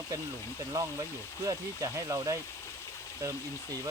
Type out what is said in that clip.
เป็นหลุมเป็นร่องไว้อยู่ เพื่อที่จะให้เราได้ เติมอินทรีย์